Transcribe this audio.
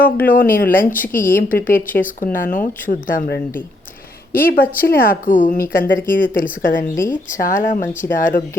వ్లాగ్లో నేను లంచ్కి ఏం ప్రిపేర్ చేసుకున్నానో చూద్దాం రండి. ఈ బచ్చలి ఆకు మీకందరికీ తెలుసు కదండి, చాలా మంచిది ఆరోగ్య.